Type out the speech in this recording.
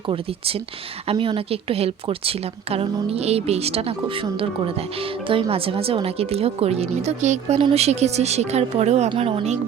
করে দিচ্ছেন। আমি ওনাকে একটু হেল্প করছিলাম, কারণ উনি এই বেসটা না খুব সুন্দর করে দেয়, তো আমি মাঝে মাঝে ওনাকে দিয়েও করিয়ে নিই। তো কেক বানানো শিখেছি, শেখার পরেও আমার অনেক।